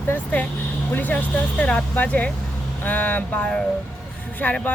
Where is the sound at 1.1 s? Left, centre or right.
Centre.